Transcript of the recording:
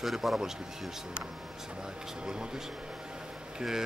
Φέρει πάρα πολλές επιτυχίες στην ΑΕΚ και στον κόσμο της. Και